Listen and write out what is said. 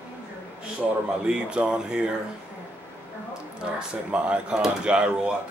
Solder my leads on here. Sent my Icon gyro out.